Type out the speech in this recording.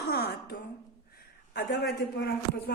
Багато. А давайте з